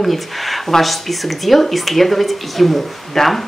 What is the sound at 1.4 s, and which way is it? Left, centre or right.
Speech, centre.